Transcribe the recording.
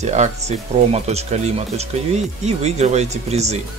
Акции promo.lima.ua и выигрываете призы.